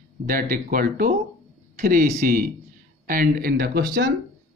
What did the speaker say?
that equal to 3c. And in the question,